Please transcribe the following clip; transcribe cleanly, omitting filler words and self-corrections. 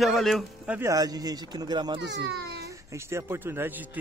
Já valeu a viagem, gente, aqui no Gramado Zoo. A gente tem a oportunidade de ter